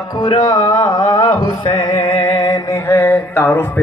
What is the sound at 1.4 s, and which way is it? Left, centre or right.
Mantra, left.